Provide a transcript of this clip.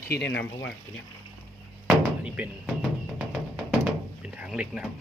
ที่แนะนำเพราะว่าตัวเนี้ย อันนี้เป็น ถังเหล็กนะครับ